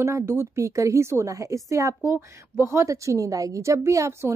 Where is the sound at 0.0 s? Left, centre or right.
Right.